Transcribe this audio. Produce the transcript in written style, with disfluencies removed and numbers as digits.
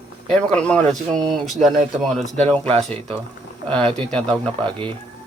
Ayan mga lods, yung isda na ito mga lods, dalawang klase ito. Ito yung tinatawag na pagi.